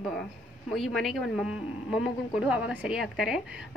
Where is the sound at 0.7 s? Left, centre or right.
Centre.